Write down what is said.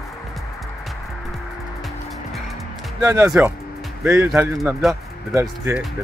네, 안녕하세요. 매일 달리는 남자 메달리스트의.